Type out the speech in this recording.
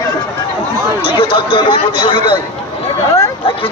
টিকে থাকতে হবে এই প্রতিযোগিতায়। একই।